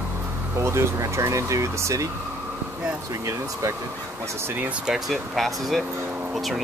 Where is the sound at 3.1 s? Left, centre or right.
Right.